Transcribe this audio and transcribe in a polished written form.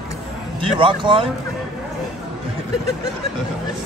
Do you rock climb?